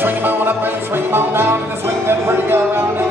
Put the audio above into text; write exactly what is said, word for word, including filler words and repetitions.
Swing 'em on up and swing 'em on down and swing that pretty girl round.